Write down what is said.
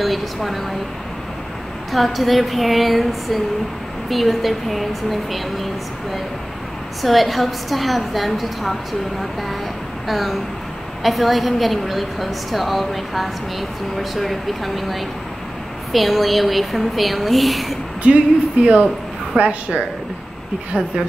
Really just want to like talk to their parents and be with their parents and their families, but so it helps to have them to talk to about that. I feel like I'm getting really close to all of my classmates and we're sort of becoming like family away from family. Do you feel pressured because there's